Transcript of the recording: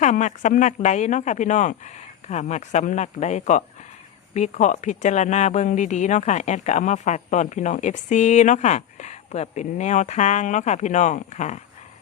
ค่ะมักสำนักใดเนาะค่ะพี่น้องค่ะมักสำนักใดก็ วิเคราะห์พิจารณาเบิ่งดีๆเนาะค่ะแอดก็เอามาฝากตอนพี่น้อง FC เนาะค่ะเพื่อเป็นแนวทางเนาะค่ะพี่น้องค่ะ